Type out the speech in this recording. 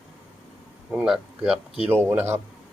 น้ำหนักเกือบกิโลนะครับ